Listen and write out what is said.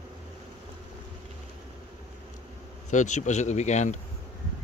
Third supers at the weekend.